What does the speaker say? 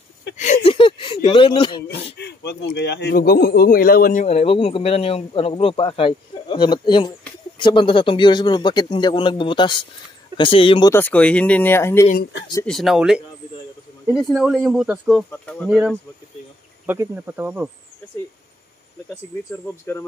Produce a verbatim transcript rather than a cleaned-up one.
Yung bro, Huwag mong gayahin. Bro, huwag mong, huwag mong ilawan yung ano, huwag mong kameran yung ano ko bro, paakay. Sa, yung, sa banda sa atong viewers bro, bakit hindi ako nagbubutas? Kasi yung butas ko, eh, hindi niya, hindi in, sinauli. Grabe talaga to si Mang. Hindi sinauli yung butas ko. Hiniram. Patawa talaga si Mang Kiting, oh. Bakit napatawa bro? Kasi naka-signature moves ka naman.